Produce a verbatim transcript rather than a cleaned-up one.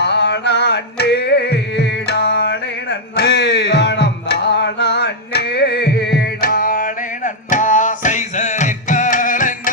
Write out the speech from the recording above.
தானே நானே நன்னா தானம் தானே நானே நன்னா. சைசரி.